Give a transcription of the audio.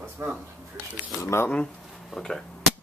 That's mountain, I'm pretty sure. Is it mountain? Okay.